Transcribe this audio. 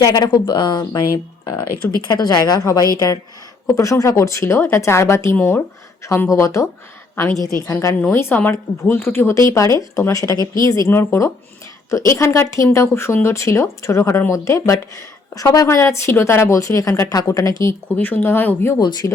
জায়গাটা খুব মানে একটু বিখ্যাত জায়গা, সবাই এটার খুব প্রশংসা করছিল। এটা চারবাতি মোড় সম্ভবত। আমি যেহেতু এখানকার নই, সো আমার ভুল ত্রুটি হতেই পারে, তোমরা সেটাকে প্লিজ ইগনোর করো। তো এখানকার থিমটাও খুব সুন্দর ছিল ছোটোখাটোর মধ্যে, বাট সবাই ওখানে যারা ছিল তারা বলছিল এখানকার ঠাকুরটা নাকি খুবই সুন্দর হয়, অভিও বলছিল।